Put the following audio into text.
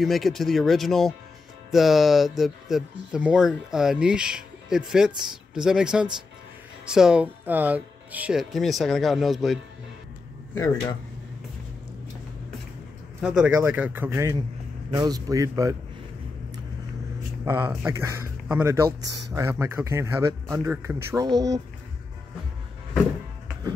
You make it to the original, the more niche it fits. Does that make sense? So, shit, give me a second. I got a nosebleed. There we go. Not that I got like a cocaine nosebleed, but I'm an adult. I have my cocaine habit under control.